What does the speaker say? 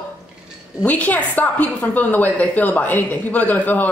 We can't stop people from feeling the way that they feel about anything. People are going to feel however